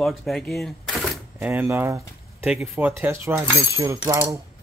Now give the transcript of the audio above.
Plugs back in and take it for a test drive. Make sure the throttle.